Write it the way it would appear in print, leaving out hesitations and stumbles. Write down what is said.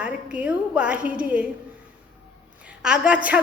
আর কেউ বাহিরে। আগাছা।